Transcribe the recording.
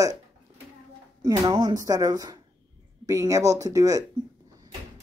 You know, instead of being able to do it.